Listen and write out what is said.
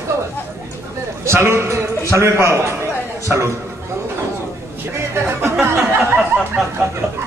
Salud, salud, Pau. Salud.